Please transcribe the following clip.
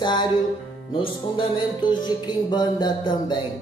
Nos fundamentos de Quimbanda também.